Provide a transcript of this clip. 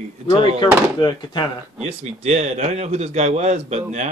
We already covered the katana. Yes, we did. I don't know who this guy was, but now.